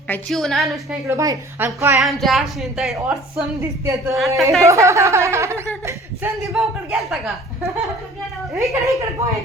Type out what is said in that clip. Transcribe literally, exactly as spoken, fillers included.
चिवून अनुष्का इकडे बाहेर आणि काय आमच्या अश्विन ताई ऑसम दिसते. संदीप भाऊकडे गेलता का? इकडे इकडे पोहे.